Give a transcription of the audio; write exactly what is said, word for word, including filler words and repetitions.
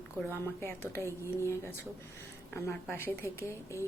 করো, আমাকে এতটা এগিয়ে নিয়ে গেছো আমার পাশে থেকে এই।